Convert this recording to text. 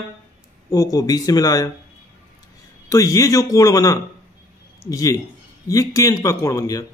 ओ को बी से मिलाया, तो ये जो कोण बना ये केंद्र पर कोण बन गया।